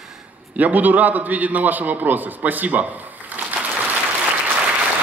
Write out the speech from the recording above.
Я буду рад ответить на ваши вопросы. Спасибо.